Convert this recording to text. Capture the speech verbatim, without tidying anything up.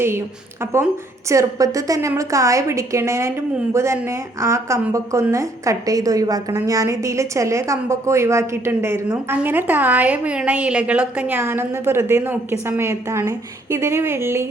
ചെയ്യും. അപ്പം ചെറുപ്പത്തിൽ തന്നെ നമ്മൾ കായ പിടിക്കണതിന് മുമ്പ് തന്നെ ആ കമ്പൊക്കെ ഒന്ന് കട്ട് ചെയ്ത് ഒഴിവാക്കണം. ഞാനിതിൽ ചില കമ്പൊക്കെ ഒഴിവാക്കിയിട്ടുണ്ടായിരുന്നു. അങ്ങനെ താഴെ വീണ ഇലകളൊക്കെ ഞാനൊന്ന് വെറുതെ നോക്കിയ സമയത്താണ് ഇതിൽ വെള്ളി.